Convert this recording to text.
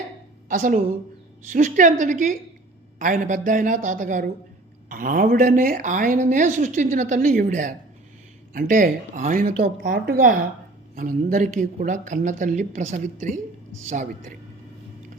అసలు సృష్టి అంతటికి ఆయన పెద్ద ఆయన తాతగారు, ఆవిడనే ఆయననే సృష్టించిన తల్లి ఈవిడ. అంటే ఆయనతో పాటుగా మనందరికీ కూడా కన్నతల్లి ప్రసవిత్రి సావిత్రి.